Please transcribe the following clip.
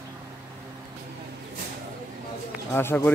আশা করি।